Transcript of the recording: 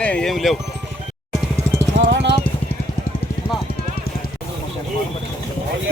ఏం లేవు.